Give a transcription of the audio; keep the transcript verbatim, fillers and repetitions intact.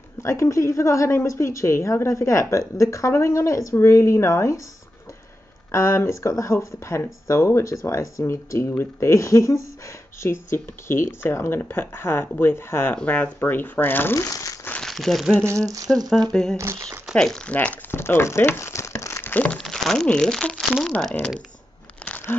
I completely forgot her name was Peachy. How could I forget? But the colouring on it is really nice. Um, it's got the hole for the pencil, which is what I assume you do with these. She's super cute. So I'm gonna put her with her raspberry friends. Get rid of the rubbish. Okay, next. Oh, this, this is tiny. Look how small that is.